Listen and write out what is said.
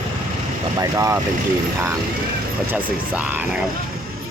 ต่อไปก็เป็นทีมทางคชศึกษานะครับ